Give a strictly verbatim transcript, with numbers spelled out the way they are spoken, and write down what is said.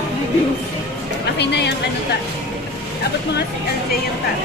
Akin na yung ano ta. Abot mo nga si L J yung ta.